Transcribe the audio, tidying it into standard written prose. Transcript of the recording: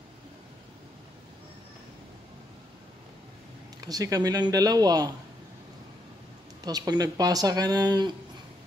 Kasi kami lang dalawa. Tapos pag nagpasa ka ng